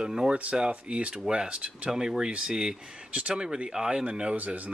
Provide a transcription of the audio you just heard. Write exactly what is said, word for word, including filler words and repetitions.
So north, south, east, west. Tell me where you see, just tell me where the eye and the nose is. And